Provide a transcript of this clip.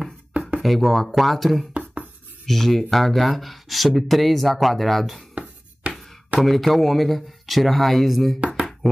É igual a 4GH sobre 3A quadrado. Como ele quer o ômega, tira a raiz, né? O